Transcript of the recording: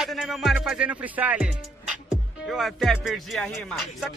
Né, meu mano, fazendo freestyle? Eu até perdi a rima. Só que